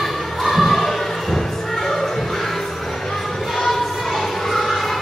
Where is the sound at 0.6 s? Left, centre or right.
Centre.